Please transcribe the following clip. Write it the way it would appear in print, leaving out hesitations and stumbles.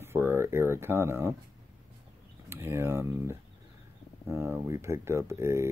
For our Airica, and we picked up a